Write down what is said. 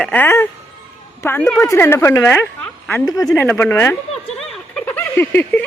ஆ? இப்போ அந்த போச்சுன்னா என்ன பண்ணுவேன்? அந்த போச்சுன்னா என்ன பண்ணுவேன்?